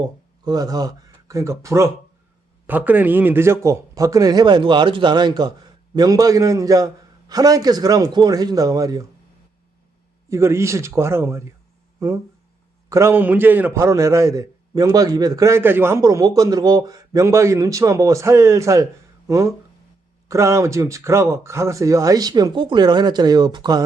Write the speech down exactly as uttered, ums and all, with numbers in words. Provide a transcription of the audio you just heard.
그거가 다 그러니까 불어. 박근혜는 이미 늦었고 박근혜는 해봐야 누가 알아주지도 않으니까 명박이는 이제 하나님께서 그러면 구원을 해준다고 말이요. 이걸 이실직고 하라고 말이요. 어? 그러면 문재인은 바로 내려야 돼. 명박이 입에도. 그러니까 지금 함부로 못 건들고 명박이 눈치만 보고 살살 어? 그러면 지금 그러고 가겠어요. 아이씨비엠 거꾸로 해라고 해놨잖아요. 북한.